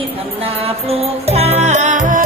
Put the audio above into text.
ทำนาปลูกข้าว